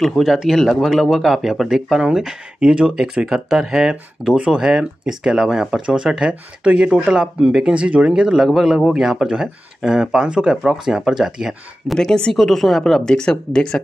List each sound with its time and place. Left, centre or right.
0.0 s speech: centre
2.6 s speech: right
11.9 s speech: centre
13.0 s speech: left